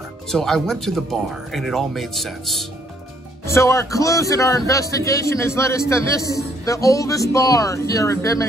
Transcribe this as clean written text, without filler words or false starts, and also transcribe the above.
So I went to the bar and it all made sense. So our clues in our investigation has led us to this, the oldest bar here in Bimini.